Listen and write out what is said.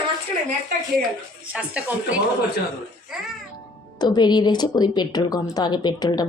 মাঝখানে ম্যাটটা খেয়ে গেল। শ্বাসটা কমপ্লিট। তো বেরিয়ে দেখছি প্রদীপ পেট্রোল কম, তো আগে পেট্রোলটা।